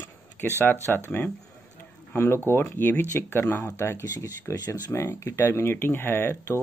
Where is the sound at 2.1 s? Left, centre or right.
Left.